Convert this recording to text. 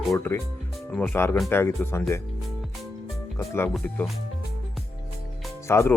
ಹೊರಟ್ರಿ. Almost 6 ಗಂಟೆ ಆಗಿತ್ತು ಸಂಜೆ, ಕತ್ಲಾಗ್ಬಿಟ್ಟಿತ್ತು. ಆದರೂ.